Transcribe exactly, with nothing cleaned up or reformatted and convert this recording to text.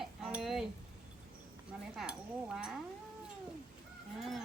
เอาเลย มาเลยค่ะ โอ้ว้าว อ่า